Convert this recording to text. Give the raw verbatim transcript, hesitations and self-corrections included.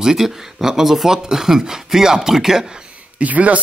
Seht ihr? Da hat man sofort Fingerabdrücke. Ich will das.